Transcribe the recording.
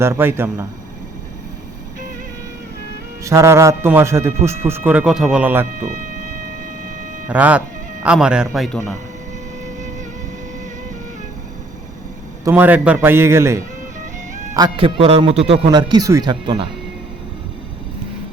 আর পাইতাম না। সারা রাত তোমার সাথে ফুসফুস করে কথা বলা লাগতো, রাত আমার আর পাইতো না। তোমার একবার পাইয়ে গেলে আক্ষেপ করার মতো তখন আর কিছুই থাকতো না।